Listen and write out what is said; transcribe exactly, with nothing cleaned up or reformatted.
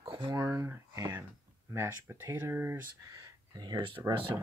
Corn and mashed potatoes. And here's the rest of